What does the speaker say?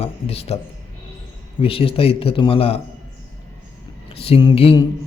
दिसतात. विशेषतः इथं तुम्हाला सिंगिंग.